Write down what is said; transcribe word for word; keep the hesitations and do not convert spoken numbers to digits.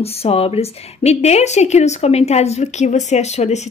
Sobras. Me deixe aqui nos comentários o que você achou desse